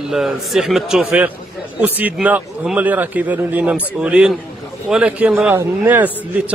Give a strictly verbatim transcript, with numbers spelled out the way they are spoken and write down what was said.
السي أحمد توفيق وسيدنا هما اللي راه كيبانوا لينا مسؤولين، ولكن راه الناس اللي.